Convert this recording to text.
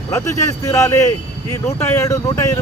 రద్దు చేసి తీరాలి. ఈ 107, 108.